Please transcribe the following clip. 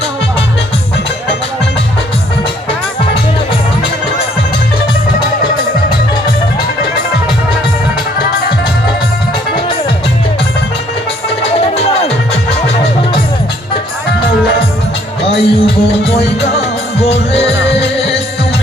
Ayub পয়গাম্বরে।